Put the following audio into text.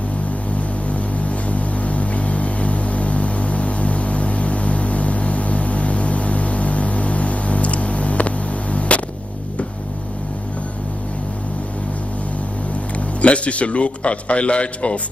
Next is a look at highlights of